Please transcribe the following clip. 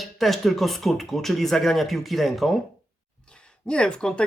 Też tylko skutku, czyli zagrania piłki ręką. Nie wiem, w kontekście.